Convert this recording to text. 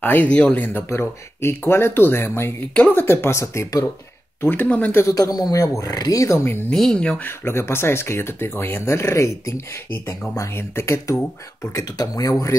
Ay, Dios lindo, pero ¿y cuál es tu tema? ¿Y qué es lo que te pasa a ti? Pero tú últimamente tú estás como muy aburrido, mi niño. Lo que pasa es que yo te estoy cogiendo el rating y tengo más gente que tú, porque tú estás muy aburrido.